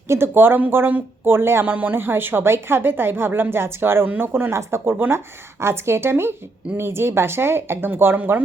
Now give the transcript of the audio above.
কিন্তু গরম গরম করলে আমার মনে হয় সবাই খাবে, তাই ভাবলাম যে আজকে আর অন্য কোনো নাস্তা করব না, আজকে এটা আমি নিজেই বাসায় একদম গরম গরম।